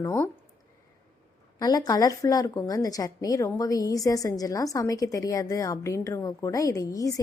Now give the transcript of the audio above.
நல்லா கலர்ஃபுல்லாக இருக்குங்க இந்த சட்னி. ரொம்பவே ஈஸியாக செஞ்சிடலாம். சமைக்க தெரியாது அப்படின்றவங்க கூட இதை ஈஸியாக.